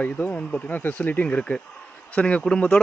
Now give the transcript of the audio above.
இதுவும் வந்து பார்த்திங்கன்னா ஃபெசிலிட்டி இங்கே இருக்குது. ஸோ நீங்கள் குடும்பத்தோடு.